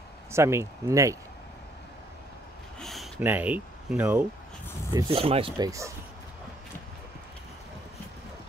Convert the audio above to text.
Sammy, nee. Nee, no. This is my space.